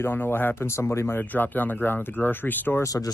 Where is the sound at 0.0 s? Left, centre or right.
Left.